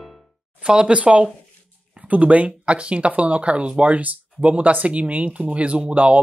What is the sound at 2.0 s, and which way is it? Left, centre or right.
Speech, right.